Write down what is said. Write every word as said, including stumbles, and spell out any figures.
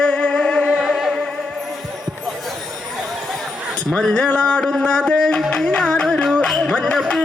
മഞ്ഞളാടുന്ന ദേവിക്ക് ഞാനൊരു മഞ്ഞപ്പൂ.